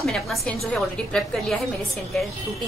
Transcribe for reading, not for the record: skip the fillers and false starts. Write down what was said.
मैंने अपना स्किन जो है ऑलरेडी प्रेप कर लिया है, मेरे skin care routine.